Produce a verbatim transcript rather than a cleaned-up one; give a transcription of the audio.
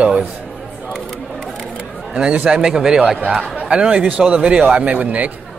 And then just I make a video like that. I don't know if you saw the video I made with Nick.